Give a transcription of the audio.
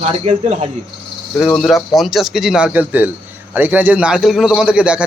নারকেল তেল হাজির। ঠিক আছে বন্ধুরা, 50 কেজি নারকেল তেল। আর এখানে যে নারকেলগুলো তোমাদেরকে দেখা।